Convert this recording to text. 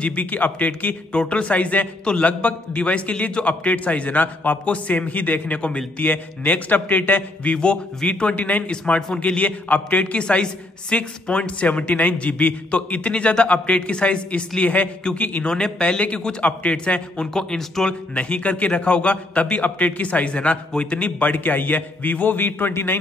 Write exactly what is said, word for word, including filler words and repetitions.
G B की update की total size है। तो लगभग डिवाइस के लिए जो अपडेट साइज है ना वो आपको सेम ही देखने को मिलती है। नेक्स्ट अपडेट है Vivo V twenty nine smartphone के लिए अपडेट की size six point seven nine G B। तो इतनी ज्यादा अपडेट की साइज इसलिए है क्योंकि इन्होंने पहले के कुछ अपडेट्स हैं उनको इंस्टॉल नहीं करके रखा होगा, तभी अपडेट की साइज है ना वो इतनी बढ़ के आई है। Vivo V twenty nine।